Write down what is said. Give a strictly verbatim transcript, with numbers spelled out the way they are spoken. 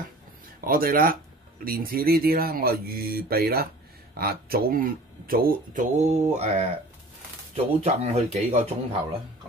我哋啦，蓮子呢啲啦，我係預備啦，啊早早早誒、早浸佢幾個鐘頭啦。